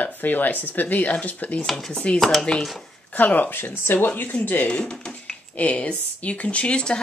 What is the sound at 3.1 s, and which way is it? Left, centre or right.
Speech, left.